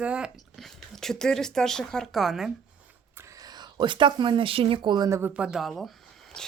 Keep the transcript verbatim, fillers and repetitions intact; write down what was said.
Це чотири старших аркани. Ось так в мене ще ніколи не випадало.